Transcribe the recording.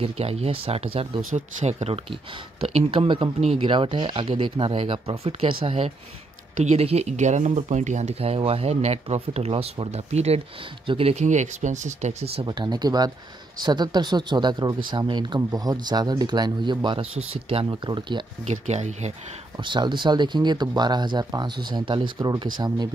गिर के आई है 60,206 करोड़ की। तो इनकम में कंपनी की गिरावट है, आगे देखना रहेगा प्रॉफिट कैसा है। तो ये देखिए 11 नंबर पॉइंट यहाँ दिखाया हुआ है, नेट प्रॉफिट और loss for the period, जो कि देखेंगे एक्सपेंसेस टैक्सेस सब हटाने के बाद 7,714 करोड़ के सामने इनकम बहुत ज़्यादा डिक्लाइन हुई है, 1,297 करोड़ की गिर के आई है। और साल दर साल देखेंगे तो 12,547 करोड़ के सामने।